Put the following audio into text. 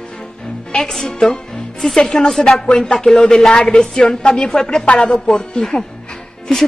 Éxito. Si Sergio no se da cuenta que lo de la agresión también fue preparado por ti. Si se